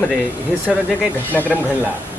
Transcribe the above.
मध्ये हे सर्व जे काही घटनाक्रम घडला.